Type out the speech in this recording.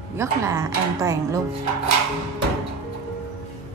Rất là an toàn luôn.